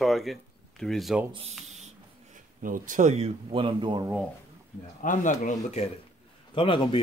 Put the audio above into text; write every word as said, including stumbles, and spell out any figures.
Target, the results, you know, tell you what I'm doing wrong. Now, I'm not gonna look at it. I'm not gonna be